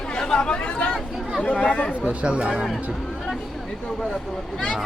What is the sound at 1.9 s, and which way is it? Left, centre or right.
Speech, right.